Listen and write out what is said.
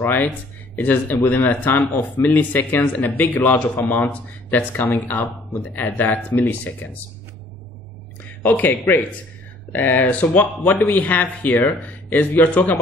Right? It is within a time of milliseconds and a big large of amount that's coming up with at that milliseconds. Okay, great. So what do we have here is we are talking